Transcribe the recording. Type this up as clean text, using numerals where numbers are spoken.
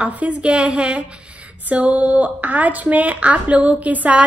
Office गए हैं। सो आज मैं आप लोगों के साथ।